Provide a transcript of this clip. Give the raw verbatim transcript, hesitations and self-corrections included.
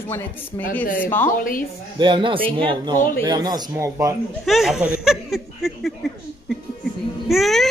When it's maybe it's Are the small. Police. They are not small. They have No, they are not small. But after they